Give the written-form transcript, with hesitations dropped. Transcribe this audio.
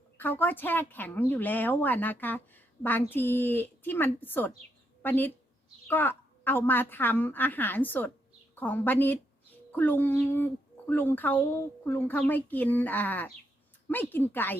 เขาก็แช่แข็งอยู่แล้วอะนะคะ บางทีที่มันสดป้านิด ก็เอามาทำอาหารสดของป้านิดคุณลุงเขาไม่กินไก่